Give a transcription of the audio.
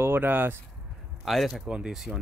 Aires acondicionados.